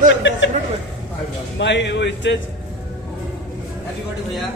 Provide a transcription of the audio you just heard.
10 minute में। माही वो stage. Happy birthday भैया।